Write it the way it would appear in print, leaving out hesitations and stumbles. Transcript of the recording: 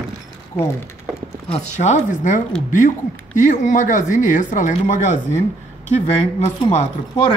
Com as chaves, né, o bico e um magazine extra, além do magazine que vem na Sumatra. Porém,